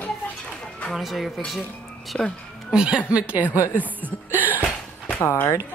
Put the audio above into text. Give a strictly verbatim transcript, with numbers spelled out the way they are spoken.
You wanna show your picture? Sure. We have Michaela's card.